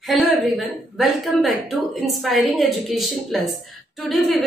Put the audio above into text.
Hello everyone, welcome back to Inspiring Education Plus. Today we